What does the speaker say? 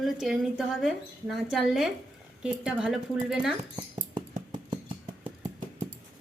চেড়ে নিতে হবে, না চাললে কেকটা ভালো ফুলবে না।